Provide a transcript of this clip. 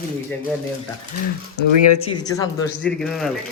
ജിനീഷൊക്കെ തന്നെ കേട്ടാ. ഇങ്ങനെ ചിരിച്ച് സന്തോഷിച്ചിരിക്കുന്ന ആള്.